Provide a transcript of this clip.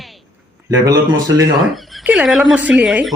লেভেলত মৰছিলি নহয়। কি লেভেলত মৰছিলি এই?